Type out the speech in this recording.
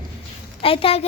Evet.